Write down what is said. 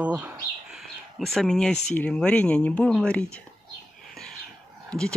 Мы сами не осилим. Варенье не будем варить. Детям.